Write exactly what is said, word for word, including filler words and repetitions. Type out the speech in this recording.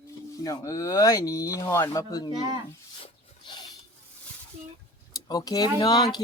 พี่น้องเอ้ยนี่ฮอนมาพึ่งนี่ โอเคพี่น้อง.